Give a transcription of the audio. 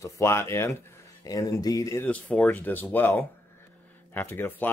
The flat end, and indeed it is forged as well. Have to get a flat.